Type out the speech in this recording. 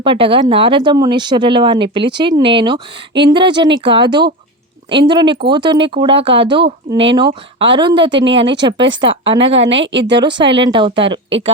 పట్టగా నారద మునీశ్వరుల వారిని పిలిచి, నేను ఇంద్రజని కాదు, ఇంద్రుని కూతుర్ని కూడా కాదు, నేను అరుంధతిని అని చెప్పేస్తా అనగానే ఇద్దరు సైలెంట్ అవుతారు. ఇక.